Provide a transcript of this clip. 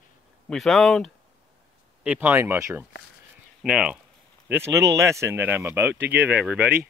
We found a pine mushroom. Now, this little lesson that I'm about to give everybody.